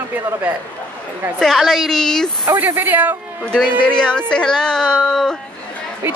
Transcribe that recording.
Be a little bit. Say hi, ladies. Oh, we're doing video. We're doing video. Say hello. We